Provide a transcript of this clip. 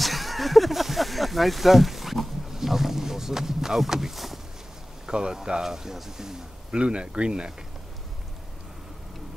Nice duck. Aokubi. Call it blue neck, green neck.